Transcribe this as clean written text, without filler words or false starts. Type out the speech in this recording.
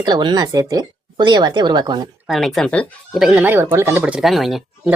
ஒன்றா சேர்த்து புதிய வார்த்தையை உருவாக்குவாங்க. ஃபார் எக்ஸாம்பிள், இப்போ இந்த மாதிரி ஒரு பொருள் கண்டுபிடிச்சிருக்காங்க வைங்க. இந்த